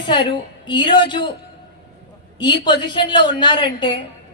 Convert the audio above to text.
చేశారు. ఈరోజు ఈ పొజిషన్లో ఉన్నారంటే.